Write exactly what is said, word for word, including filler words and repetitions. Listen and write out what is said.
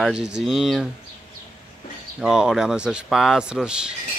Tardezinha. Ó, olhando esses pássaros.